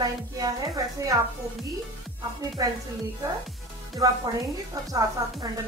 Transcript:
किया है, वैसे आपको भी अपनी पेंसिल लेकर जब आप पढ़ेंगे तब साथ साथ में।